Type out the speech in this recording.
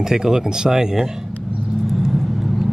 Take a look inside here.